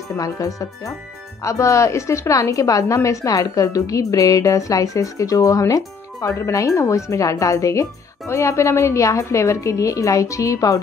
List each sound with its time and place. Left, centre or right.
0.1 s a woman's voice: left